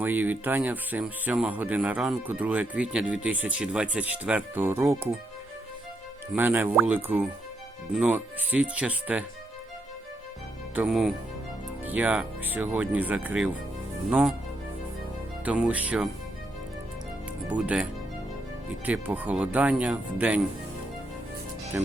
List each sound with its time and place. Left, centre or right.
0.0 s speech: centre
6.3 s speech: centre
10.8 s speech: centre
15.4 s speech: centre
17.5 s speech: centre
18.9 s speech: centre